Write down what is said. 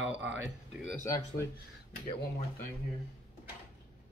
How I do this. Actually, let me get one more thing here.